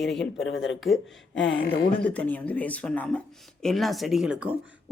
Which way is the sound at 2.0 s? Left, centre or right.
Centre.